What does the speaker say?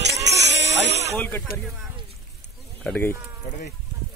भाई call cut करिए। Cut गई। कट गई।